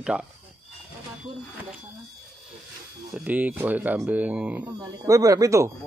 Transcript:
Tok. Jadi kohe kambing. Kowe berapa itu?